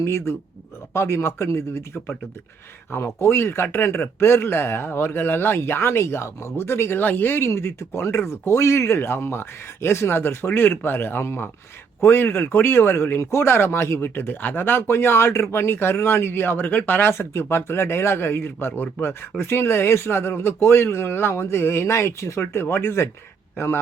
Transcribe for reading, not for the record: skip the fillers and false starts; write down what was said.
மீது, அப்பாவி மக்கள் மீது விதிக்கப்பட்டது. ஆமாம், கோயில் கட்டுறன்ற பேரில் அவர்களெல்லாம் யானை, குதிரைகள்லாம் ஏறி மிதித்து கொன்றது கோயில்கள். ஆமாம், இயேசுநாதர் சொல்லியிருப்பார். ஆமாம், கோயில்கள் கொடியவர்களின் கூடாரமாகிவிட்டது. அதை தான் கொஞ்சம் ஆல்ட்ரு பண்ணி கருணாநிதி அவர்கள் பராசக்தி படத்தில் டைலாக் எழுதியிருப்பார். ஒரு சீனில் இயேசுநாதர் வந்து கோயில்கள்லாம் வந்து என்ன ஆயிடுச்சுன்னு சொல்லிட்டு, what is that?